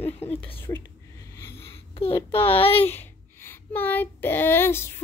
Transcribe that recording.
My only best friend. Goodbye, my best friend.